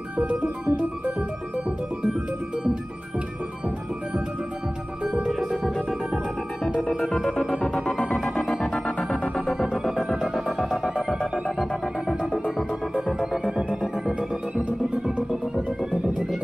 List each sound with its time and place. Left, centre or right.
0.2 s organ: right
5.2 s music: centre
8.8 s music: centre
9.3 s music: centre
12.4 s music: centre
15.9 s music: centre